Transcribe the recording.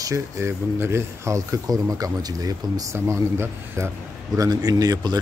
Bunları halkı korumak amacıyla yapılmış zamanında. Buranın ünlü yapıları.